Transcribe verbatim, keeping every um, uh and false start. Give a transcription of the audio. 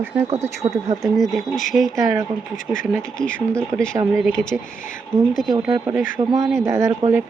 সবসময় কত ছোটো ভাবতাম, কিন্তু দেখুন সেই তার এখন পুচকু সোনাকে কী সুন্দর করে সামলে রেখেছে। ঘুম থেকে ওঠার পরে সমানে দাদার কোলে।